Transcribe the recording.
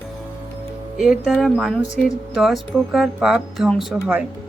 এর দ্বারা মানুষের 10 প্রকার পাপ ধ্বংস হয়।